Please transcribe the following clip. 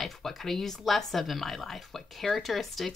What could I use less of in my life? What characteristics